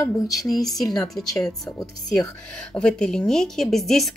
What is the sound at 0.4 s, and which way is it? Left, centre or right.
Speech, centre.